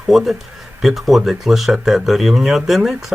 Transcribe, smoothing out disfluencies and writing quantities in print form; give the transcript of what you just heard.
Підходить лише t дорівнює одиниця.